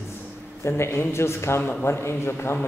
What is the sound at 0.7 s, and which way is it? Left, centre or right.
Speech, left.